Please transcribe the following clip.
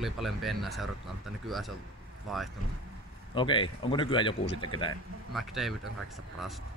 Oli paljon pienenä seurattuna, mutta nykyään se on vaihtunut. Okei, onko nykyään joku sitten ketään? McDavid on kaikista paras.